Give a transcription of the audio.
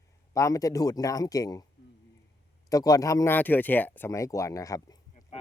ปาล์มมันจะดูดน้ำเก่ง แต่ก่อนทำนาเถื่อแฉะสมัยก่อนนะครับ